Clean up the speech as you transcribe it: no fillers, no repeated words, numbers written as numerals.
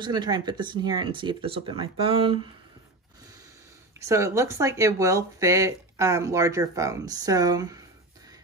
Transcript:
Just gonna try and fit this in here and see if this will fit my phone. So it looks like it will fit larger phones. So